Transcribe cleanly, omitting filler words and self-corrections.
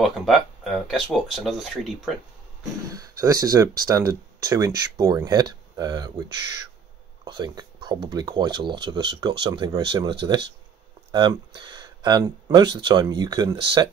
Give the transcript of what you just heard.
Welcome back. Guess what? It's another 3D print. So this is a standard 2-inch boring head, which I think probably quite a lot of us have got something very similar to this. And most of the time you can set